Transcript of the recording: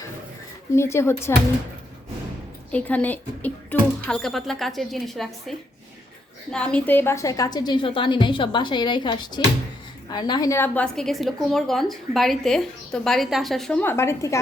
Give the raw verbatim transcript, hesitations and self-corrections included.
নিচে হচ্ছে আমি এখানে একটু হালকা পাতলা কাচের জিনিস রাখছি। না, আমি তো এই বাসায় কাচের জিনিস অত আনি নাই, সব বাসায় রাইখা আসছি। আর নাহিনের আব্বু আজকে গেছিলো কুমোরগঞ্জ বাড়িতে, তো বাড়িতে আসার সময় বাড়ির থেকে।